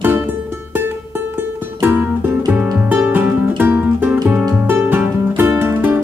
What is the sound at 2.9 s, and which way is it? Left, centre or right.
Music, right.